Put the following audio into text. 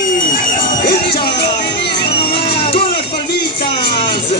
Echa con las palmitas.